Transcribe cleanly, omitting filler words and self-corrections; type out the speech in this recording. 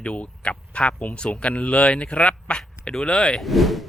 ดูกับภาพมุมสูงกันเลยนะครับไปดูเลย